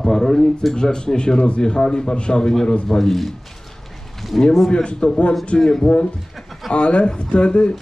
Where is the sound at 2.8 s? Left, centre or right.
Centre.